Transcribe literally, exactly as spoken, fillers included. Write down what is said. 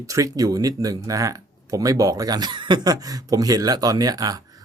trick อยู่นิดหนึ่งนะฮะ ผมไม่บอกแล้วกัน ผมเห็นแล้วตอนเนี้ยอ่ะ